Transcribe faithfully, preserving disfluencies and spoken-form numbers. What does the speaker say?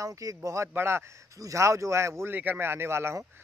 हूँ कि एक बहुत बड़ा सुझाव जो है वो लेकर मैं आने वाला हूँ।